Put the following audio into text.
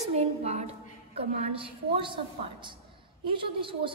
This main part commands four subparts. Each of these four